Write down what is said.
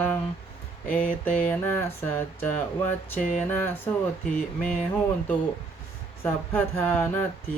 Etena saccavajjena sotthi me hotu sabbadā. Natthi